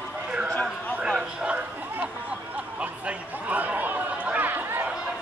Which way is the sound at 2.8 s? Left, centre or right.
Centre.